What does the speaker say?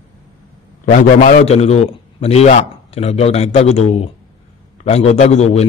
လွိုင်ကော်မှာတော့ ကျွန်တော်တို့ မနေ့က ကျွန်တော်ပြောတဲ့ တက္ကသိုလ် လွိုင်ကော်တက္ကသိုလ်ဝင်။